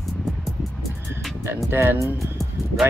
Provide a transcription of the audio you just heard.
And then right